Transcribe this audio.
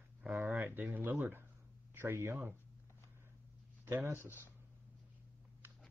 All right, Damian Lillard, Trae Young, 10 S's.